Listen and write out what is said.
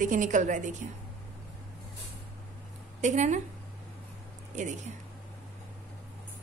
देखिए निकल रहा है, देखिए, देख रहे हैं ना, ये देखिए।